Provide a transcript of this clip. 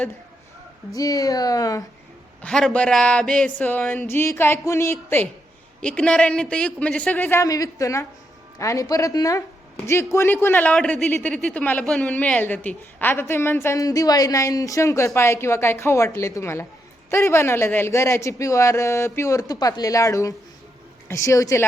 जी हरभरा, बेसन जी काय कुणी विकतंय, विकणाऱ्यांनी तर म्हणजे सगळेच आम्ही विकतो ना. आणि परत ना जी कोणी कोणाला ऑर्डर दिली तरी ती तुम्हाला बनवून मिळायला जाते. आता तुम्ही म्हणता दिवाळी नाही, शंकरपाळ्या किंवा काय खाऊ वाटले तुम्हाला तरी बनवल्या जाईल. गऱ्याचे प्युअर प्युअर तुपातले लाडू, शेवचे.